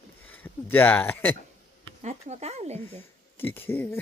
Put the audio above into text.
જાય. હાથમાં કાં લઈને જાય? કીખે.